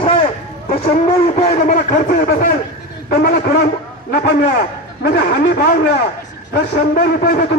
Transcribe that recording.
आहे, तर 100 रुपये जर मला खर्च येत असेल तर मला थोडा नफा मिळाला, म्हणजे हमी भाव मिळाला. जर 100 रुपये जर तुम्ही